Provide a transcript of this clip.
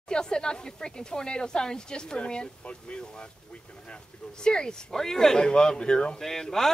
Y'all setting off your freaking tornado sirens just for wind? Bugged me the last week and a half to go to Seriously. Are you ready? They love to hear them. Stand by.